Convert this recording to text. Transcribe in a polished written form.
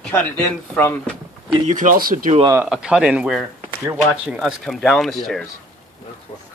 Cut it in from. You could also do a cut in where you're watching us come down the stairs.